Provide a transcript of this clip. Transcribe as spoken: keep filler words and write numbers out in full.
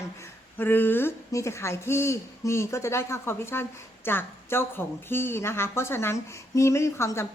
หรือนี่จะขายที่นี่ก็จะได้ค่าคอมมิชชั่นจากเจ้าของที่นะคะ เพราะฉะนั้นนี่ไม่มีความจำ